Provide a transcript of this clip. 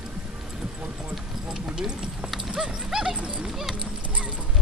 Trois poneys.